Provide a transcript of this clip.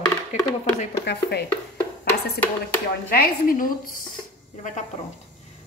O que que eu vou fazer pro café? Faço esse bolo aqui, ó, em 10 minutos ele vai estar pronto.